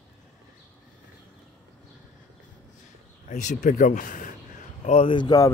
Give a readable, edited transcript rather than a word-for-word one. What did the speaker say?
I used to pick up all this garbage.